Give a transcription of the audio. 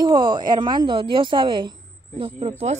Dijo Armando, Dios sabe los propósitos.